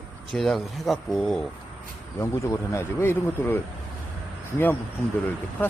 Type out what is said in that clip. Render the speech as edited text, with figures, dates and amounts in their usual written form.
제작을 해갖고 영구적으로 해놔야지. 왜 이런 것들을, 중요한 부품들을 이렇게.